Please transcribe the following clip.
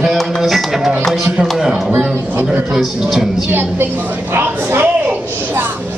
Having us, and thanks for coming out. We're gonna play some tunes here.